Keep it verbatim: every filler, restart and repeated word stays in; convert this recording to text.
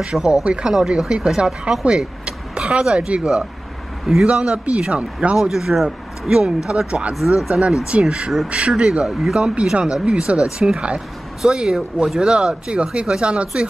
时候会看到这个黑壳虾，它会趴在这个鱼缸的壁上，然后就是用它的爪子在那里进食，吃这个鱼缸壁上的绿色的青苔。所以我觉得这个黑壳虾呢，最